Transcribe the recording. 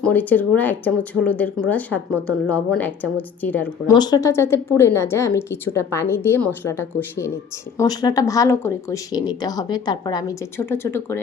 মরিচের গুঁড়া, 1 চামচ হলুদের গুঁড়া, স্বাদ মতন লবণ, 1 চামচ জিরার গুঁড়া। মশলাটা যাতে পুড়ে না যায় আমি কিছুটা পানি দিয়ে মশলাটা কষিয়ে নিচ্ছি। মশলাটা ভালো করে কষিয়ে নিতে হবে। তারপর আমি যে ছোট ছোট করে